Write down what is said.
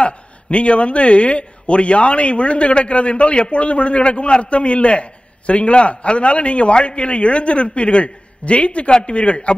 நீங்க வந்து ஒரு யானை விழுந்து கிடக்கிறது என்றால் எப்பொழுது விழுந்து கிடக்கும்னு அர்த்தம் இல்லை, சரிங்களா? அதனால நீங்க வாழ்க்கையில எழுந்து நிற்பீர்கள், ஜெயித்து காட்டுவீர்கள்.